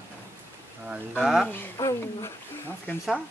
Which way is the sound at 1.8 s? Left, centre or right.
Left.